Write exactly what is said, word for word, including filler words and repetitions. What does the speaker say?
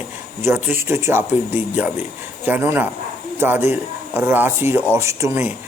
যথেষ্ট চাপের দিন যাবে, কেননা তাদের রাশির অষ্টমে।